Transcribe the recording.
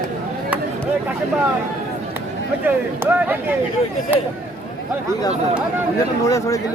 ঠিক আছে, নড়ে।